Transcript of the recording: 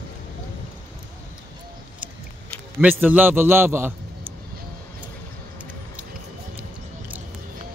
Mr. Lover Lover.